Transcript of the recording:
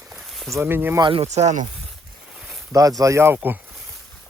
За мінімальну ціну дати заявку.